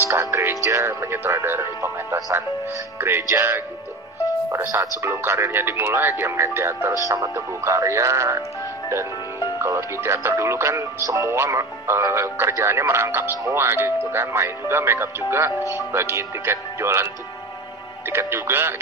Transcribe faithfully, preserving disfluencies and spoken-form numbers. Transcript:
Naskah gereja, menyutradarai pementasan gereja gitu. Pada saat sebelum karirnya dimulai, dia main teater sama Teguh Karya, dan kalau di teater dulu kan semua eh, kerjaannya merangkap semua gitu kan, main juga, makeup juga, bagiin tiket, jualan tiket juga.